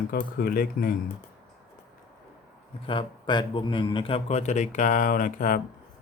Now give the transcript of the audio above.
ก็คือเลข1นะครับ8บวก1นะครับก็จะได้9นะครับ